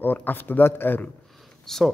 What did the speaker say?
or after that arrow. So.